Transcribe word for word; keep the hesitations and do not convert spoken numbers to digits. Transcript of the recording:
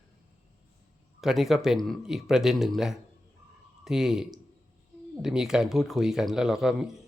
ก็นี่ก็เป็นอีกประเด็นหนึ่งนะ ที่ ได้มีการพูดคุยกันแล้วเราก็